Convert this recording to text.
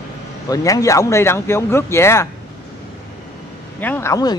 Rồi nhắn với ổng đi, đặng kêu ổng rước về. Nhắn ổng.